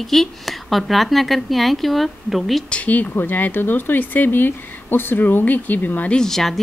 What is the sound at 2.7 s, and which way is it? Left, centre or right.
Speech, left.